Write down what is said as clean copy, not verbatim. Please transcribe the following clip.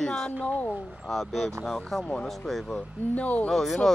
No. Ah, babe, now come on, usikuwe hivyo. No. No, you know.